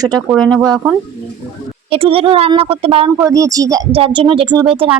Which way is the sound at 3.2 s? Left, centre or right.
Centre.